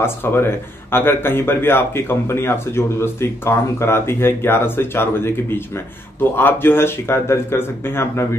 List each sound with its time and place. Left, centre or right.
0.0 s speech: left